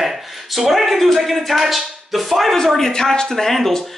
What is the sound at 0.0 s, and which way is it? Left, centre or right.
Speech, centre.